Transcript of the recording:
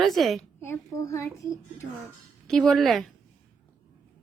হয়েছে? কি বললে?